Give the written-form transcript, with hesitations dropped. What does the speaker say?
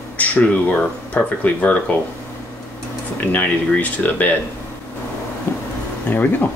true or perfectly vertical 90 degrees to the bed. There we go.